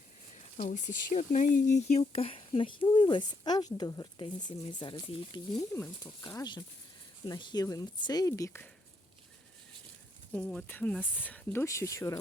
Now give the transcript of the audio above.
А ось іще одна її гілка нахилилась аж до гортензії. Ми зараз її піднімемо, покажемо, нахилимо в цей бік. От, у нас дощ учора.